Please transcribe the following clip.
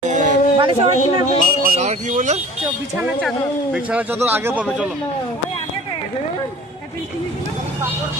বালিশ আবার কিনা। আর কি বললে? বিছানা চাদর। বিছানা চাদর আগে পাবে, চলো। ওই আগে। একদিন কিনেছিলাম।